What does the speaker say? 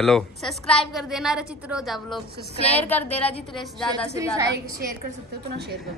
Hello, subscribe कर देना रचित रोजा व्लॉग, शेयर कर देना जितने ज्यादा से ज्यादा। शेयर कर सकते हो उतना शेयर कर।